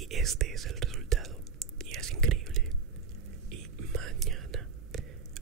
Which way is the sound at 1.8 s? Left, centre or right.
Right.